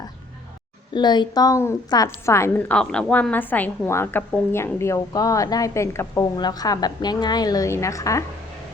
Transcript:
เลยต้องตัดสายมันออกแล้วว่ามาใส่หัวกระโปรงอย่างเดียวก็ได้เป็นกระโปรงแล้วค่ะแบบง่ายๆเลยนะคะ